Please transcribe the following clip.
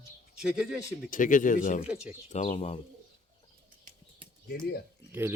Çekeceksin şimdi. İnişini Çekeceğiz abi. de çek. Tamam abi. Geliyor. Geliyor.